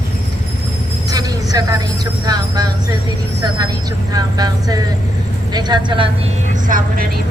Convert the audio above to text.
ที่นี่สถานีชุมทางบางซื่อที่นี่สถานีชุมทางบางซื่อในชานชาลาที่3ขณะนี้。